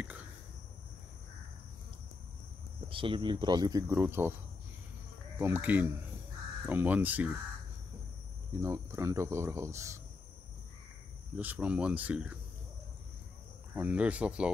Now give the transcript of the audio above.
Absolutely prolific growth of pumpkin from one seed in front of our house. Just from one seed. Hundreds of flowers.